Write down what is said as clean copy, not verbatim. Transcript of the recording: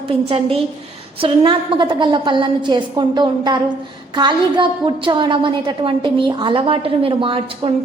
సమర్పించండి. సృజనాత్మకత గల పనులను చేసుకుంటూ ఉంటారు. ఖాళీగా కూర్చోవడం అనేటటువంటి మీ అలవాటును మీరు మార్చుకుంటారు.